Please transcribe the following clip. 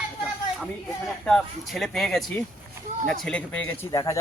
আমি এখানে একটা ছেলে পেয়ে গেছি, না ছেলেকে পেয়ে গেছি, দেখা।